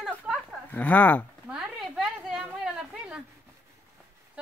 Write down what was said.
Ajá. Marri, espérese, ya vamos a ir a la pila.